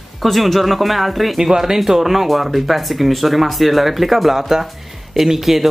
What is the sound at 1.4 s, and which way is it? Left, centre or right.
Speech, centre.